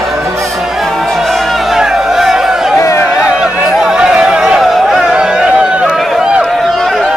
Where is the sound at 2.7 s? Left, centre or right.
Left.